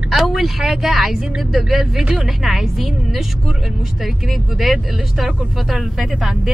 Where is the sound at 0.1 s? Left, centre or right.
Centre.